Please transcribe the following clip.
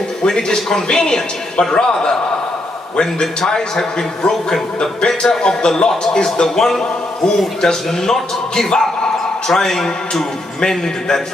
When it is convenient, but rather when the ties have been broken, the better of the lot is the one who does not give up trying to mend that.